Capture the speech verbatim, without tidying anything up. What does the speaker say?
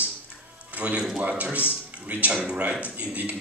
Roger Waters, Richard Wright y Nick.